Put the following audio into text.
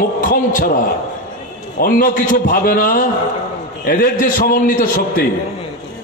মোক্ষম ছাড়া অন্য কিছু ভাবে না, এদের যে সমন্বিত শক্তি।